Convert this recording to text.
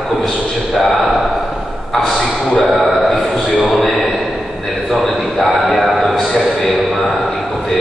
Come società assicura diffusione nelle zone d'Italia dove si afferma il potere.